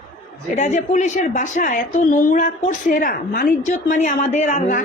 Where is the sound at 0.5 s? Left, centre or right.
Left.